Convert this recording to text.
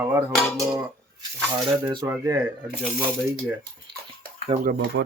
સવાર સવારમાં 10:30 વાગે અને જમવા બેસી ગયા, કેમ કે બપોર.